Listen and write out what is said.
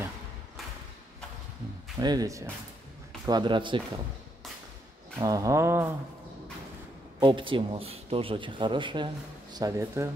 Видите? Квадроцикл. Ага. Оптимус. Тоже очень хорошая. Советую.